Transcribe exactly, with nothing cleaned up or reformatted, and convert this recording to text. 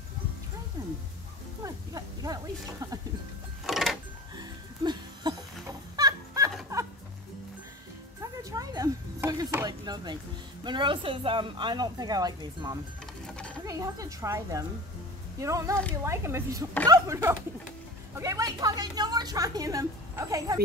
Try them. Come on, you got, you got at least one. Tonka, try them. Tonka's like, no thanks. Monroe says, um, I don't think I like these, Mom. Okay, you have to try them. You don't know if you like them if you don't. No, Monroe. Okay, wait, Tonka, no more trying them. Okay, come.